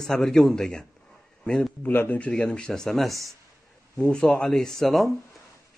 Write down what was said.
Sabrga undagan. Meni bulardan uchraganim hech narsa emas. Muso alayhissalom.